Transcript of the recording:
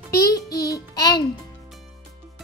TEN.